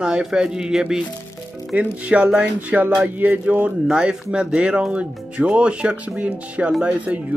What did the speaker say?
Knife है जी ये भी। इंशाल्लाह इंशाल्लाह ये जो नाइफ मैं दे रहा हूँ, जो शख्स भी इंशाल्लाह इसे।